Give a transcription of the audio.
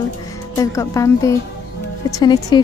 They've got Bambi for 22.